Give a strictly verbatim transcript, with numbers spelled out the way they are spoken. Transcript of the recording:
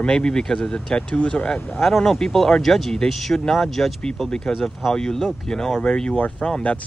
Maybe because of the tattoos, or I, I don't know. People are judgy. They should not judge people because of how you look, you know, or where you are from. That's